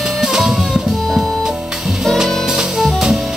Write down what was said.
(no speech)